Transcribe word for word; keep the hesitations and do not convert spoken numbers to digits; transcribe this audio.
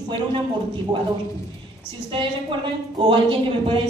Fuera un amortiguador. Si ustedes recuerdan, o alguien que me pueda